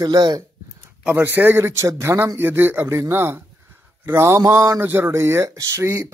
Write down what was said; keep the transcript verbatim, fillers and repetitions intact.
அவர் சேகரிச்ச தனம் எது அப்படின்னா ராமானுஜருடைய ஸ்ரீ.